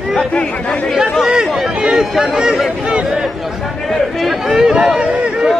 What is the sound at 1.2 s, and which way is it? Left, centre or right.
Speech, centre.